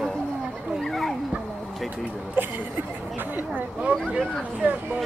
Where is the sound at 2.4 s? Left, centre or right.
Right.